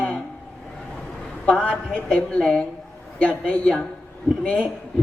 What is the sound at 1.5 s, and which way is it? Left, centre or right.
A man's voice, centre.